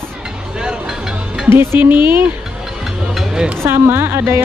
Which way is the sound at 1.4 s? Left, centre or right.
Right.